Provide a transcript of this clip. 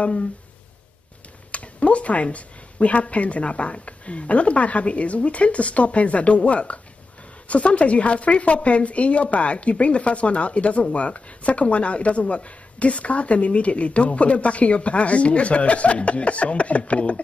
Most times we have pens in our bag. Another bad habit is we tend to store pens that don't work. So sometimes you have 3, 4 pens in your bag. You bring the first one out, it doesn't work. Second one out, it doesn't work. Discard them immediately. Don't put them back in your bag. Sometimes you do. Some people.